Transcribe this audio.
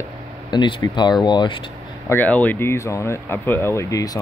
It needs to be power washed. I got LEDs on it. I put LEDs